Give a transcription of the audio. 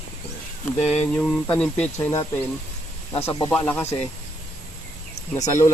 And then yung tanim pechay natin, nasa baba na kasi. Nasa lola.